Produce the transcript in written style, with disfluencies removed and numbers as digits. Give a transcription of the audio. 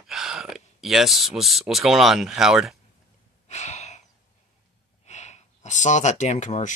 Yes, what's going on, Howard? I saw that damn commercial.